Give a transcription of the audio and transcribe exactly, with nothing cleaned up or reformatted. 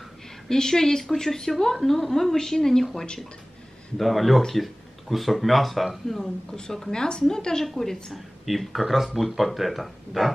Еще есть кучу всего, но мой мужчина не хочет. Да, легкий кусок мяса. Ну, кусок мяса, ну это же курица. И как раз будет под это, да?